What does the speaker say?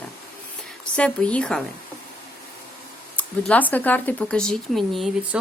Все, поїхали. Будь ласка, карти, покажіть мені від цього.